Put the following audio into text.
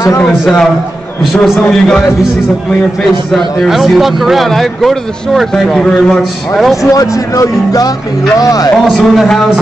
Checking us out. I'm sure some of you guys will see some familiar faces out there. I don't fuck around. I go to the source. Thank you very much. I just want you to know you got me live. Also in the house.